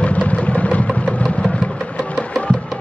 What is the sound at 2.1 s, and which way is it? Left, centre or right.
Music, left.